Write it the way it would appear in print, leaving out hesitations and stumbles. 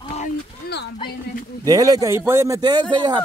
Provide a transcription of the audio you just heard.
Ay, no, hombre, no. Dele, que ahí puede meterse, hija.